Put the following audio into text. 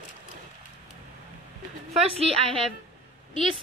Firstly, I have this